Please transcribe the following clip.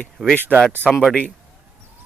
Wish that somebody.